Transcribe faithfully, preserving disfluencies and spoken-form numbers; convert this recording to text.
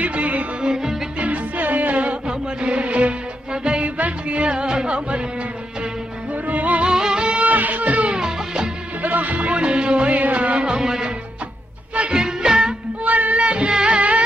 حبيبي بتنسى يا قمر حبايبك يا قمر. روح روح روح قول له يا قمر، فاكرنا ولا.